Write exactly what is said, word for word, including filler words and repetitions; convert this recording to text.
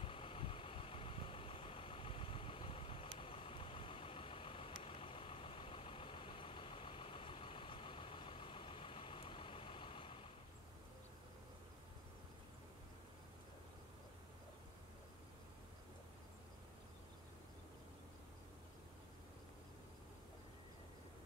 (no speech)